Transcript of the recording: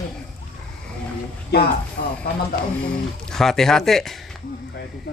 Pamagaon ko. Hati-hati.